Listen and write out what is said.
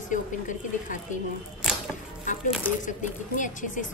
इसे ओपन करके दिखाती हूँ। आप लोग देख सकते हैं कितनी अच्छे से।